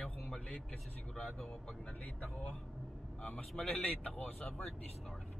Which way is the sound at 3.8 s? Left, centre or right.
Left.